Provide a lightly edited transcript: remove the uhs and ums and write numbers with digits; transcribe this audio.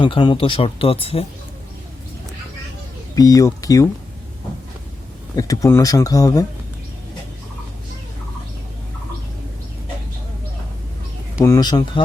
সংখ্যার মতো শর্ত আছে, P O Q একটি পূর্ণ সংখ্যা হবে, পূর্ণ সংখ্যা।